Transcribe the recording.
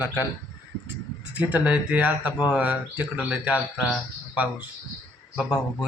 कारण तिथं लय ते आलता, तिकडं लय ते आलता पाऊस. बाबा.